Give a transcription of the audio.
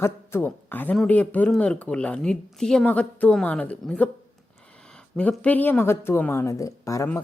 மகத்துவம், அதனுடைய பெருமை இருக்குல்ல, நித்திய மகத்துவமானது, மிகப்பெரிய மகத்துவமானது. பரம.